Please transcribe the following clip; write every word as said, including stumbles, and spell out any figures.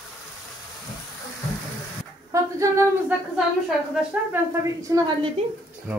Patlıcanlarımız da kızarmış arkadaşlar. Ben tabii içini halledeyim.